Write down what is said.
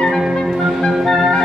(no speech)